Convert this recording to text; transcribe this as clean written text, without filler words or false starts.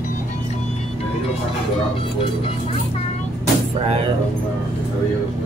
Fries.